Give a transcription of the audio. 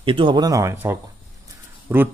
এইটো হ'বনে নহয় চাওক। ৰুট।